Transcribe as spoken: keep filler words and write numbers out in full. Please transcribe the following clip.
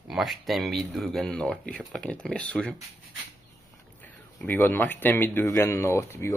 O mais temido do Rio Grande do Norte. Ixi, a plaquinha tá meio suja. O bigode mais temido do Rio Grande do Norte. Bigode.